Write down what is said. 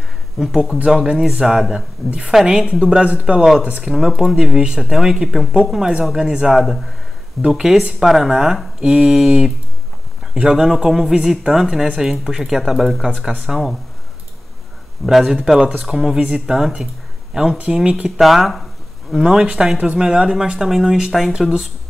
Um pouco desorganizada. Diferente do Brasil de Pelotas, que no meu ponto de vista tem uma equipe um pouco mais organizada do que esse Paraná e jogando como visitante, né? Se a gente puxa aqui a tabela de classificação, ó, Brasil de Pelotas como visitante é um time que não está entre os melhores, mas também não está entre os